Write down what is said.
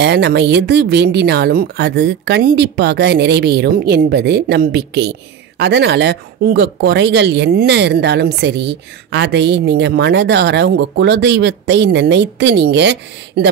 நம்ம எது வேண்டினாலும் அது கண்டிப்பாக நிறைவேறும் என்பது நம்பிக்கை. அதனால் உங்கள் குறைகள் என்ன இருந்தாலும் சரி, அதை நீங்கள் மனதார உங்கள் குலதெய்வத்தை நினைத்து நீங்கள் இந்த